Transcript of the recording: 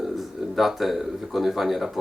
Datę wykonywania raportu.